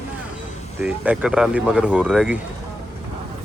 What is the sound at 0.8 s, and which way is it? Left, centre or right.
Speech, centre.